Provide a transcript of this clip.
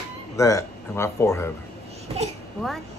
That in my forehead. What?